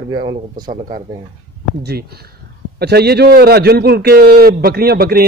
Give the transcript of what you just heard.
भी उनको पसंद करते हैं। जी अच्छा, ये जो राजनपुर के बकरियां बकरे।